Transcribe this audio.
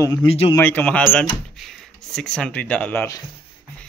Medyo may kamahalan, $600.